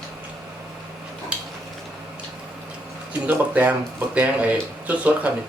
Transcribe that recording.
จิ้มกับบักแตงบักแตงไอ้สดๆครับนี่